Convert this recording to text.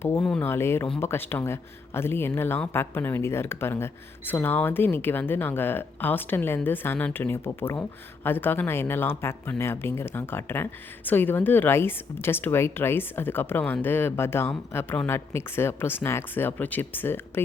போகணுன்னாலே ரொம்ப கஷ்டங்க. அதுலேயும் என்னெல்லாம் பேக் பண்ண வேண்டியதாக இருக்குது பாருங்கள். ஸோ நான் வந்து இன்றைக்கி வந்து நாங்கள் ஆஸ்டன்லேருந்து சான் அன்டோனியோ போக போகிறோம். அதுக்காக நான் என்னெல்லாம் பேக் பண்ணேன் அப்படிங்கிறதான் காட்டுறேன். ஸோ இது வந்து rice, just white rice, அதுக்கப்புறம் வந்து பதாம், அப்புறம் நட் மிக்ஸு, அப்புறம் ஸ்நாக்ஸு, அப்புறம் சிப்ஸு, அப்புறம்.